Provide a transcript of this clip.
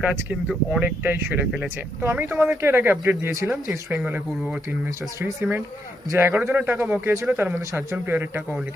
কাজ কিন্তু অনেকটাই সেরে ফেলেছে। তো আমি তোমাদেরকে এর আগে আপডেট দিয়েছিলাম যে ইস্টবেঙ্গলের পূর্ববর্তী ইনভেস্টর শ্রী সিমেন্ট যে 11 জনের টাকা বকেয়া ছিল, তার মধ্যে 7 জন প্লেয়ারের টাকা অলরেডি।